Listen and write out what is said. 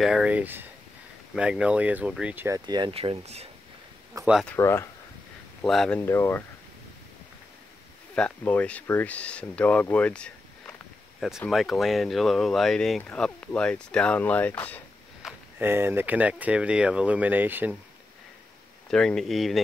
Cherries, magnolias will greet you at the entrance. Clethra, lavender, fat boy spruce, some dogwoods. Got some Michelangelo lighting, up lights, down lights, and the connectivity of illumination during the evening.